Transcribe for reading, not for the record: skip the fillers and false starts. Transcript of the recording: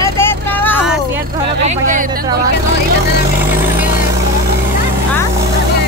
De trabajo. Ah, cierto, solo compañeros de trabajo. ¿Ah?